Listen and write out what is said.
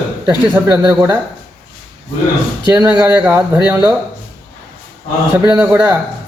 Trustee సభ్యులందరూ కూడా chairman గారి యొక్క ఆధ్వర్యంలో సభ్యులందరూ కూడా.